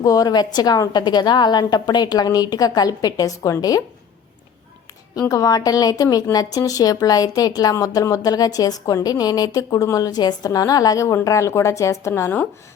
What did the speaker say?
గోరువెచ్చగా ఉంటుంది కదా, అలాంటప్పుడే ఇట్లా నీట్గా కలిపి పెట్టేసుకోండి. ఇంకా వాటిల్ని అయితే మీకు నచ్చిన షేప్లో అయితే ఇట్లా ముద్దలు ముద్దలుగా చేసుకోండి. నేనైతే కుడుములు చేస్తున్నాను, అలాగే ఉండ్రాలు కూడా చేస్తున్నాను.